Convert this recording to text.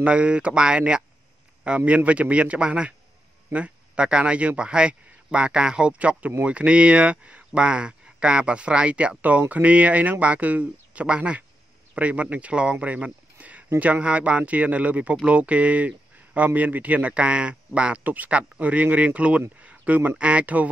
នៅក្បែរអ្នកមានវិជ្ជមានច្បាស់ណាស់ណា។ តែកាលណាយើងប្រហែស បាទ ការហូបចុកជាមួយគ្នា បាទ ការប្រស្រ័យតាក់ទងគ្នាអីហ្នឹង បាទ គឺច្បាស់ណាស់ ប្រិយមិត្តនឹងឆ្លងប្រិយមិត្ត។ អញ្ចឹងហើយបានជានៅលើពិភពលោកគេមានវិធានការ បាទ ទប់ស្កាត់រៀងរៀងខ្លួន គឺមិនអាចធ្វើ។